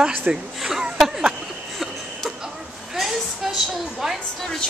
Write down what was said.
Fantastic. Our very special wine storage.